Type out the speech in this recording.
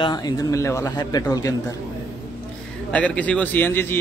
Engine मिलने वाला है पेट्रोल के अंदर। अगर किसी को CNG चाहिए।